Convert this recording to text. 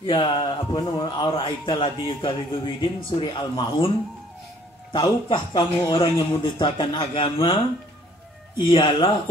Ya, apa nama, ara'aital ladzi yukadzibu biddin, surah Al-Maun. Tahukah kamu orang yang mendustakan agama ialah